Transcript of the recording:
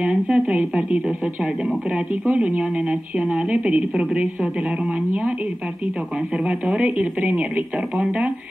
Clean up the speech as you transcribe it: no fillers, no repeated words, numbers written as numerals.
Alleanza tra il Partito Socialdemocratico, l'Unione Nazionale per il Progresso della Romania e il Partito Conservatore, il premier Victor Ponta,